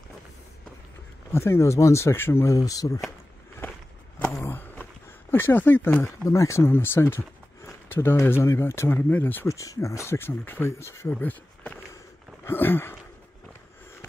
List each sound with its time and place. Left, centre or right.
1.3 s speech: left
2.1 s speech: left
2.5 s speech: left
4.2 s a sound: left
5.3 s speech: left
6.0 s speech: left
6.7 s speech: left
9.5 s speech: left
11.1 s speech: left